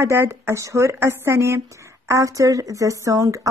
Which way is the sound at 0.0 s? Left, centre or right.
Right.